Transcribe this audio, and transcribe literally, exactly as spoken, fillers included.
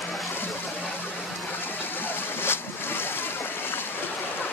(no speech)